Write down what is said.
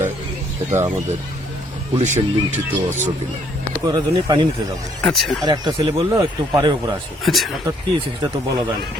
এটা আমাদের পুলিশের লুণ্ঠিত অস্ত্র কিনা। করার জন্য পানি নিতে যাবো। আচ্ছা। আর একটা ছেলে বললো একটু পাড়ের উপর আসি। আচ্ছা। অর্থাৎ কি সেটা তো বলা যায় না।